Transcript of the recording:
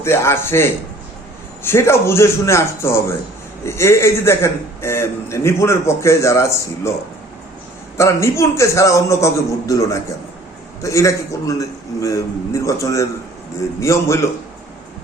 আসে সেটাও বুঝে শুনে আসতে হবে। এই যে দেখেন, নিপুণের পক্ষে যারা ছিল তারা নিপুণকে ছাড়া অন্য কাউকে ভোট দিল না কেন? তো এটা কি কোনো নির্বাচনের নিয়ম হইল?